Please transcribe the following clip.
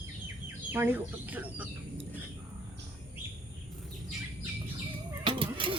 പണി കുറച്ചുണ്ട്.